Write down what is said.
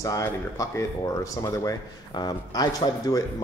Side or your pocket or some other way. I try to do it.